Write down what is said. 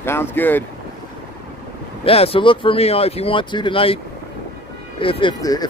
Sounds good. Yeah, so look for me if you want to tonight. If